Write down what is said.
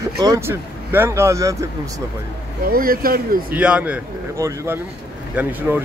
Onun için ben Gaziantep'li Mustafa'yım. Ya o yeter diyorsun. Yani orijinalim, yani işin orijinali.